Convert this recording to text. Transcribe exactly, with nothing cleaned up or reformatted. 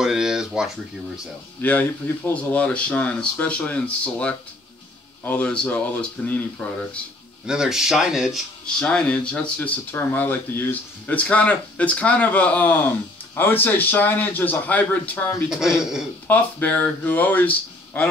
What it is, watch Ricky Russo. Yeah, he, he pulls a lot of shine, especially in select, all those uh, all those Panini products. And then there's shinage. Shinage, that's just a term I like to use. It's kind of it's kind of a um I would say shinage is a hybrid term between Puff Bear, who always I